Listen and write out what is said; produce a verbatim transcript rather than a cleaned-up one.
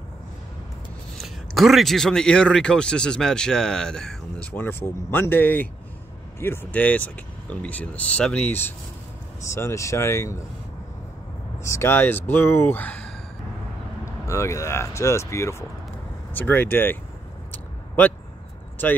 Greetings from the Erie Coast. This is Mad Shad on this wonderful Monday. Beautiful day. It's like going to be in the seventies. The sun is shining. The sky is blue. Look at that. Just beautiful. It's a great day. But I tell you